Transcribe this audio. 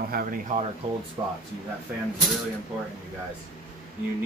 Don't have any hot or cold spots. That fan's really important, you guys. You